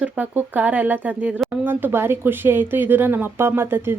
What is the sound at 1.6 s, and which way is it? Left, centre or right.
Speech, right.